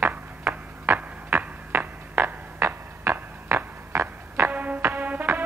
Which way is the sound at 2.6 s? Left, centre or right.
Right.